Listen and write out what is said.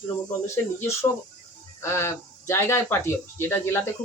তৃণমূল কংগ্রেসের নিজস্ব জায়গায় পার্টি অফিস, যেটা জেলাতে খুব।